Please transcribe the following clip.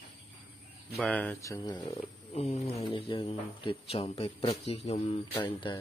បាទ ចឹងថ្ងៃនេះយើងរៀបចំពេលព្រឹក ខ្ញុំតែងតែ